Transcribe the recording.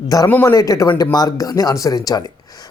ధర్మం అనేటటువంటి మార్గాన్ని అనుసరించాలి.